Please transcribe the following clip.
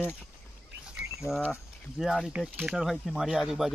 જે આ રીતે ખેતર હોય છે મારી આજુબાજુ.